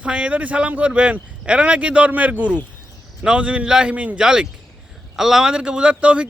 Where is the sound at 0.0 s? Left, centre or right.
Centre.